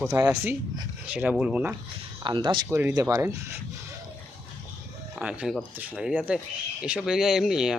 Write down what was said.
কোথায় আছি সেটা বলবো না, আন্দাজ করে নিতে পারেন। আর এখানে কত সুন্দর এরিয়াতে, এসব এরিয়া এমনি।